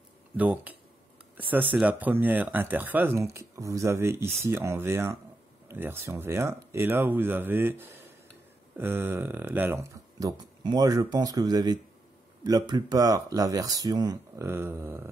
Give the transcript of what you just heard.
Donc ça c'est la première interface. Donc vous avez ici en V1, version V1, et là vous avez la lampe. Donc moi je pense que vous avez la plupart la version